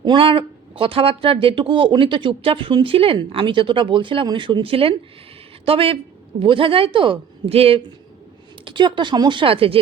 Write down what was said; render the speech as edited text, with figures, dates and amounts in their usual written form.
ওনার কথাবার্তার যেটুকু উনি তো চুপচাপ শুনছিলেন, আমি যতটা বলছিলাম উনি শুনছিলেন, তবে বোঝা যায় তো যে কিছু একটা সমস্যা আছে। যে।